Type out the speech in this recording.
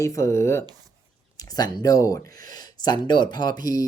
เฟ้อ สันโดษ สันโดษพอเพี